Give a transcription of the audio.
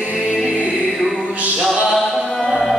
Eu já.